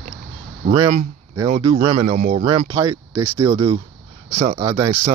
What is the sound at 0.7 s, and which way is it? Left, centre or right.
A man's voice, centre.